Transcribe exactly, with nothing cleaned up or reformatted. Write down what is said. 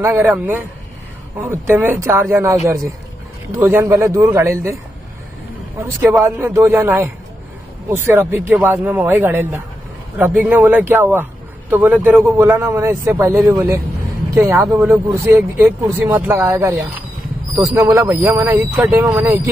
करे हमने और उतने में चार जन आए उधर से, दो जन पहले दूर खड़े थे और उसके बाद में दो जन आए उससे रफीक के बाद में मैं वहीं खड़े था। रफीक ने बोला क्या हुआ, तो बोले तेरे को बोला ना मैंने इससे पहले भी बोले कि यहाँ पे बोले कुर्सी एक, एक कुर्सी मत लगाया कर यहाँ। तो उसने बोला भैया मैंने ईद का टाइम है, मैंने एक ही।